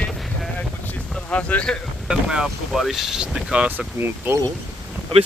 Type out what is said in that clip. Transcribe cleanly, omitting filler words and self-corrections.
है कुछ इस तरह से, अगर मैं आपको बारिश दिखा सकूं तो। अभी।